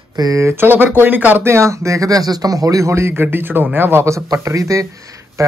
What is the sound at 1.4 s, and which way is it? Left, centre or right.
A man's voice, right.